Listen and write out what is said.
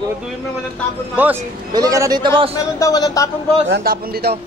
Boss, bili ka na dito, boss. Meron daw, walang tapon, boss. Walang tapon dito.